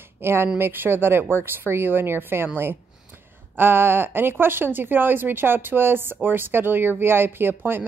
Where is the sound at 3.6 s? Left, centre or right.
Right.